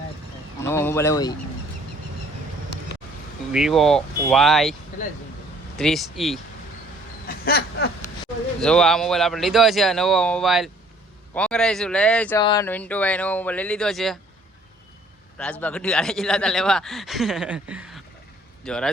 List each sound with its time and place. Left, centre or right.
0.6 s speech: centre
3.5 s speech: centre
5.7 s speech: centre
7.3 s a sound: left
8.6 s speech: centre
15.4 s speech: centre